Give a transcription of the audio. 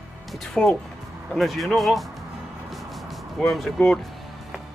It's full, and as you know, worms are good.